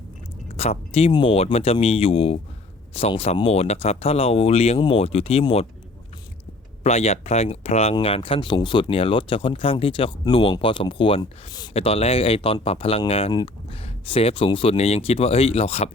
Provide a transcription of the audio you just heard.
ขับที่โหมดมันจะมีอยู่ 2-3 โหมดนะครับ ถ้าเราเลี้ยงโหมดอยู่ที่โหมด ประหยัดพลังงานขั้นสูงสุดเนี่ยรถจะค่อนข้างที่จะหน่วงพอสมควรไอตอนแรกไอตอนปรับพลังงาน save สูงสุดเนี่ยยังคิดว่าเฮ้ยเราขับ